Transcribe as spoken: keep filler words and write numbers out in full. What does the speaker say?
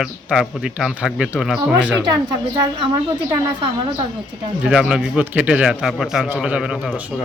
তার প্রতি টান থাকবে তো, না কমে যাবে? অবশ্যই টান থাকবে, যার আমার প্রতি টান আছে আমারও তার প্রতি টান। যদি আপনার বিপদ কেটে যায় তারপর টান চলে যাবে না তো আবার?